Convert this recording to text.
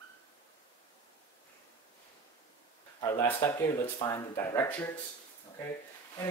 Our last step here, let's find the directrix, okay? And